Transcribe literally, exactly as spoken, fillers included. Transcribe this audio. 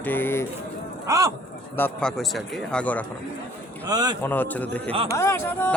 এটি দাঁত ফাঁক হয়েছে আর কি, আগর এখন মনে হচ্ছে তো দেখি।